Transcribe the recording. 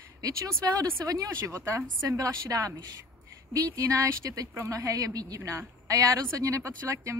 Většinu svého dosavadního života jsem byla šedá myš. Být jiná ještě teď pro mnohé je být divná. A já rozhodně nepatřila k těm,